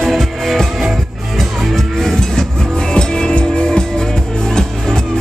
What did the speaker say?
(no speech)